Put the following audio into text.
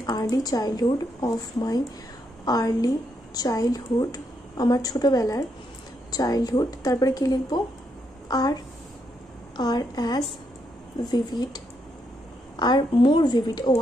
Early childhood, of my early childhood, আমার ছোটোবেলার childhood. তারপরে কি লিখবো? Are as vivid, are more vivid. O.